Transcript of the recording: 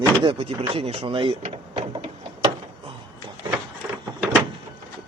Не їде по тій причині, що в неї.